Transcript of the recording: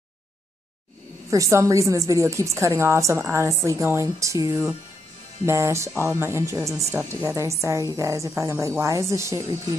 For some reason, this video keeps cutting off, so I'm honestly going to mash all of my intros and stuff together. Sorry, you guys are probably gonna be like, why is this shit repeating?